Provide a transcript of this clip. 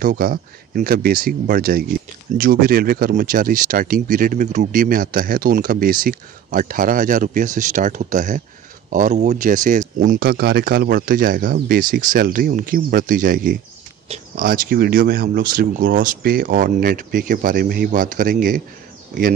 होगा, इनका बेसिक बढ़ जाएगी। जो भी रेलवे कर्मचारी स्टार्टिंग पीरियड में ग्रुप डी में आता है तो उनका बेसिक 18,000 रुपये से स्टार्ट होता है और वो जैसे उनका कार्यकाल बढ़ते जाएगा बेसिक सैलरी उनकी बढ़ती जाएगी। आज की वीडियो में हम लोग सिर्फ ग्रॉस पे और नेट पे के बारे में ही बात करेंगे, यानी।